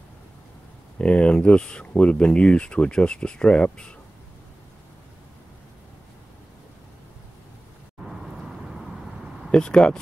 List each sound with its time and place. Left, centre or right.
0.9 s speech: centre
9.5 s speech: centre